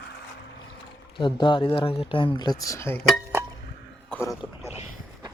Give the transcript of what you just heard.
तर दारी धरायच्या टायमिंगलाच आहे का खोरा तुटलेला आहे.